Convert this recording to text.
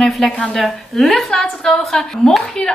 Even lekker aan de lucht laten drogen. Mocht je de